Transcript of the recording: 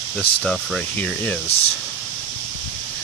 This stuff right here is.